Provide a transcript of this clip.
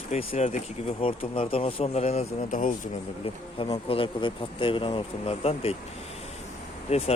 Space'lerdeki gibi hortumlardan olsa onlar en azından daha uzun ömürlü. Hemen kolay kolay patlayabilen hortumlardan değil. Neyse.